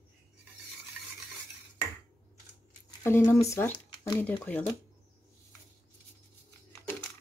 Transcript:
Vanilyamız var. Vanilya koyalım.